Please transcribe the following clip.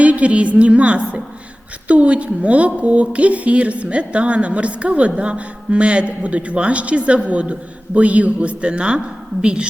Різні маси. Ртуть, молоко, кефір, сметана, морська вода, мед будуть важчі за воду, бо їх густина більша.